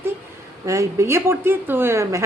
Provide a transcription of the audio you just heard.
ইয়ে পড়তি, তো।